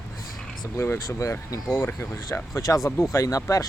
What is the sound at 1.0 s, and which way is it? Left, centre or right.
Speech, left.